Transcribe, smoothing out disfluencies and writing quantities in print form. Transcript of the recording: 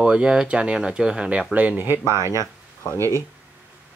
Thôi chứ cha anh em nào chơi hàng đẹp lên thì hết bài nha, khỏi nghĩ.